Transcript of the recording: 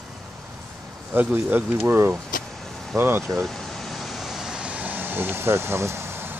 Ugly, ugly world. Hold on, Charlie. There's a car coming.